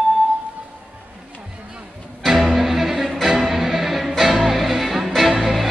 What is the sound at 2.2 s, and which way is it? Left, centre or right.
Music, centre.